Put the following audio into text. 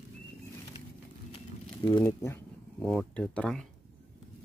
Unitnya mode terang.